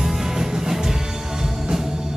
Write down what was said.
(no speech)